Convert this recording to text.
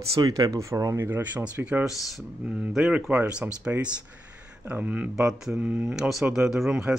Suitable for omnidirectional speakers. They require some space, but also the room has